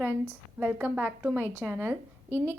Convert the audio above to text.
Friends, welcome back to my channel. இன்றைக்கி